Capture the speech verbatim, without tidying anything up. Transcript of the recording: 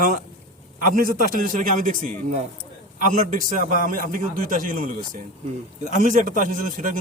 আপনি যে তাসটা নিয়েছেন সেটা কি আমি দেখছি? না। আপনার দেখছে বা আমি, আপনি কিন্তু দুই তাসই এলোমেলো করছেন। আমি যে একটা তাস নিয়েছিলাম সেটা।